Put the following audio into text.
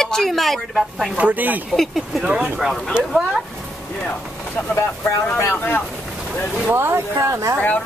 At you, my pretty. You know what? Crowder Mountain. What? Yeah. Something about Crowder Mountain. What? Crowder Mountain?